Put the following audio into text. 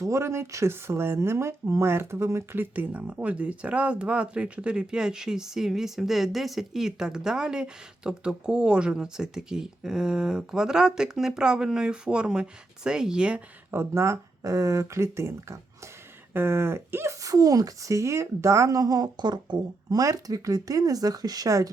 Утворений численними мертвими клітинами. Ось дивіться, раз, два, три, чотири, п'ять, шість, сім, вісім, дев'ять, 10 і так далі. Тобто кожен оцей такий квадратик неправильної форми — це є одна клітинка. І функції даного корку. Мертві клітини захищають.